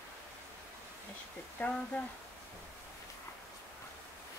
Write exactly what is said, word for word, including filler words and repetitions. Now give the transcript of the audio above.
Espetada.